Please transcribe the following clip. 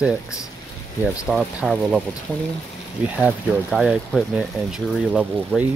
6. We have Star Power level 20. We have your Gaia equipment and jewelry level raised.